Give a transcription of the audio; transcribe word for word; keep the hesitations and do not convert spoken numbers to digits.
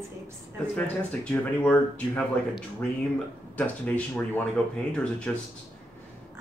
Landscapes That's everywhere. fantastic. Do you have anywhere, do you have like a dream destination where you want to go paint, or is it just?